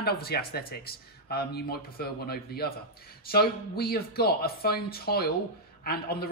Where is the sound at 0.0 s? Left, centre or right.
Left.